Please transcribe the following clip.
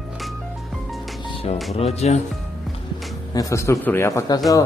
Все вроде. Инфраструктуру я показал.